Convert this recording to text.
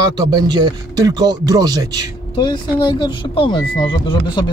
To będzie tylko drożeć. To jest nie najgorszy pomysł, no, żeby sobie